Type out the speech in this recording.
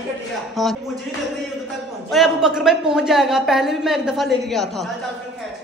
हाँ। मुझे नहीं लगता ये उधर तक पहुंचे। अरे अबू बकर भाई पहुंच जाएगा, पहले भी मैं एक दफा लेके गया था। चल, चल फिर।